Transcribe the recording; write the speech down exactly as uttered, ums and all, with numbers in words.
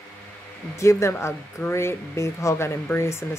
Give them a great big hug and embrace in the